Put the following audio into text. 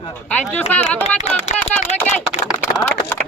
Thank you sir. Okay.